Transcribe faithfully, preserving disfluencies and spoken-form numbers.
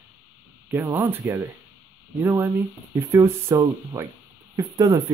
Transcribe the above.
get along together. You know what I mean? He feels so like he doesn't feel.